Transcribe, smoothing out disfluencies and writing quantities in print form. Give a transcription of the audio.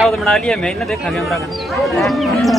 तो बना लिया, मैं इन्हें देखा कैमरा का।